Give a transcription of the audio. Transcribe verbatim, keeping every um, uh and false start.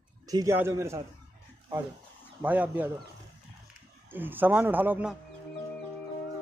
ठीक है, आ जाओ मेरे साथ, आ जाओ भाई, आप भी आ जाओ, सामान उठा लो अपना।